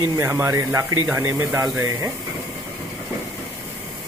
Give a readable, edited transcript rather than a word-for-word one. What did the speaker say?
में हमारे लाकड़ी घाने में डाल रहे हैं।